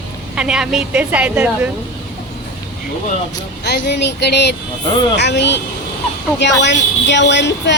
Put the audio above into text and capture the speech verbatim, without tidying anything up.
आणि आम्ही इथेच आहेत अजून. अजून इकडे आम्ही जेवण जेवणचं.